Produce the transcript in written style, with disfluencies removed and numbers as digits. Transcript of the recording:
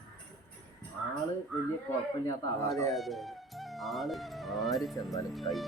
ആള് വലിയ കുഴപ്പമില്ലാത്ത ആളാണ്. അതെ അതെ. ആള് ആര് ചെന്നാലും കൈ.